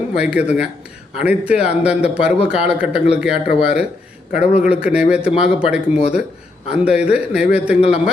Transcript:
வைக்கிறதுங்க. அனைத்து அந்தந்த பருவ காலகட்டங்களுக்கு ஏற்றவாறு கடவுள்களுக்கு நைவேத்தியமாக படைக்கும் போது அந்த இது நைவேத்தியங்கள் நம்ம.